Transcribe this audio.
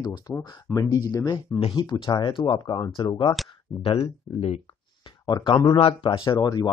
दोस्तों मंडी जिले में नहीं पूछा है, तो आपका आंसर होगा डल लेक। और कामरूनाग, प्राशर और